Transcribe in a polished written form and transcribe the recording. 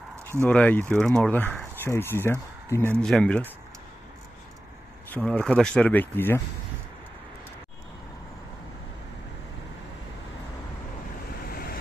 Şimdi oraya gidiyorum. Orada çay içeceğim. Dinleneceğim biraz. Sonra arkadaşları bekleyeceğim.